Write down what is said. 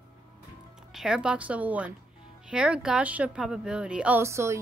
Hair box level 1. Hair gacha probability. Oh, so